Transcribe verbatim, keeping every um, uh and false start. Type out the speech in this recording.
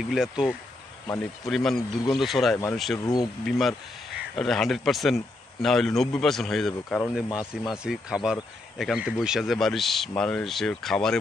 এগুলো এত মানে পরিমাণ দুর্গন্ধ ছড়ায়, মানুষের রোগ বিমার হান্ড্রেড পার্সেন্ট না হলে নব্বই পার্সেন্ট হয়ে যাবে। কারণ যে মাছি মাছি খাবার এখান থেকে বৈশা যে বাড়ির মানুষের খাবারে।